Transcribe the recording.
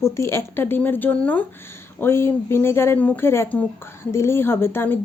প্রতি একটা ডিমের জন্য ওই ভিনেগারের মুখের এক মুখ দিলেই হবে। তা আমি।